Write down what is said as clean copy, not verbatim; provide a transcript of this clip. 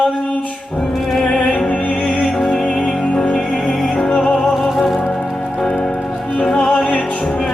나는 죄인입니다. 나의 죄.